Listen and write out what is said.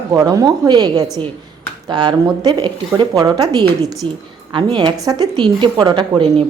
গরমও হয়ে গেছে, তার মধ্যে একটি করে পরোটা দিয়ে দিচ্ছি। আমি একসাথে 3টে পরোটা করে নেব।